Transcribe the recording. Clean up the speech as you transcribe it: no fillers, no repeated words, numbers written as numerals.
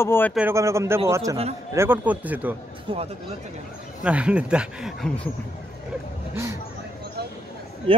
একটু এরকম এরকম দেবো, হচ্ছে না, রেকর্ড করতেছি তো। না।